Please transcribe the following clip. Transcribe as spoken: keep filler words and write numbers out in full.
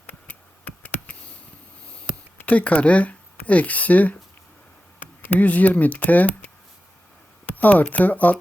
T kare eksi yüz yirmi T artı.